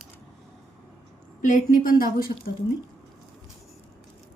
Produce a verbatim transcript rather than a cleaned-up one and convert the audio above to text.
प्लेटनी पण दाबू शकता तुम्ही.